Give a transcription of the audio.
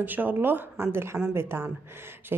ان شاء الله عند الحمام بتاعنا.